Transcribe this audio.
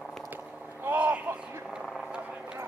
Oh, fuck you!